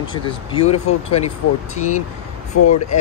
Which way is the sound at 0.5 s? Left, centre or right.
Centre.